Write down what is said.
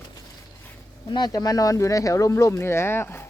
มันน่าจะมานอนอยู่ในแถวร่มๆนี่แหละ